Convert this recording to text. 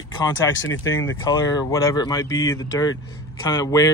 Contacts anything, the color or whatever it might be, the dirt kind of wears.